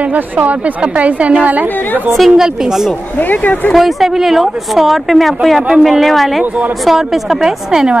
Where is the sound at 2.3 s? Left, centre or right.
Centre.